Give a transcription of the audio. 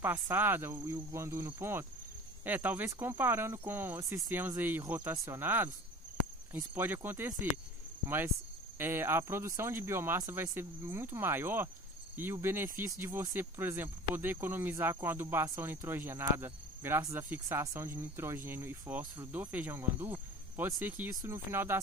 Passada e o guandu no ponto? Talvez comparando com sistemas aí rotacionados, isso pode acontecer, mas a produção de biomassa vai ser muito maior e o benefício de você, por exemplo, poder economizar com adubação nitrogenada graças à fixação de nitrogênio e fósforo do feijão guandu, pode ser que isso no final das